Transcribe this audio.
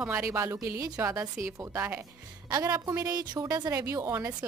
हमारे बालों के लिए ज़्यादा सेफ होता है। अगर आपको मेरा ये छोटा सा रिव्यू ऑनेस्ट।